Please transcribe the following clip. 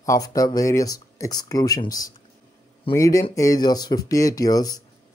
after various exclusions. Median age was 58 years.